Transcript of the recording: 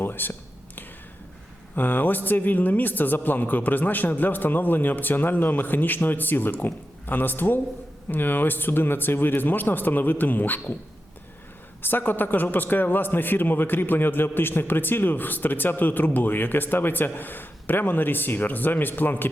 Ось це вільне місце за планкою призначене для встановлення опціонального механічного цілику, а на ствол, ось сюди на цей виріз, можна встановити мушку. Sako також випускає власне фірмове кріплення для оптичних прицілів з 30-ю трубою, яке ставиться прямо на ресівер. Замість планки.